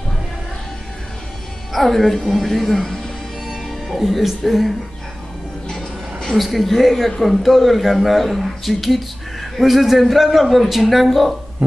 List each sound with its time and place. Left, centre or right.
1.7 s speech: centre
6.3 s speech: centre